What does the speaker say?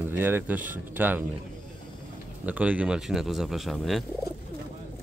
Winiarek też czarny. Na kolegę Marcina tu zapraszamy.